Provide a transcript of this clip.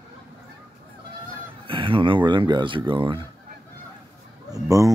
I don't know where them guys are going. Boom.